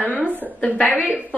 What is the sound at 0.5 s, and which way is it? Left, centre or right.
Speech, left.